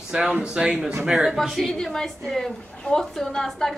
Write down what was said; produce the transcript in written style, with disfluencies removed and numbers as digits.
Sound the same as American По всей sheep. Видимости, овцы у нас так.